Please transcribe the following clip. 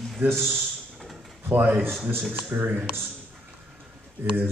This place, this experience is.